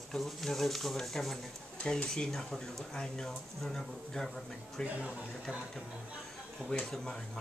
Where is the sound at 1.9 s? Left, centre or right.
Centre.